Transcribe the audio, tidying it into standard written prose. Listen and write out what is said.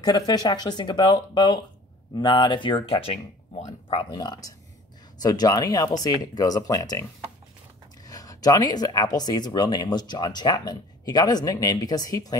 Could a fish actually sink a boat? Not if you're catching one. Probably not. So Johnny Appleseed goes a-planting. Johnny Appleseed's real name was John Chapman. He got his nickname because he planted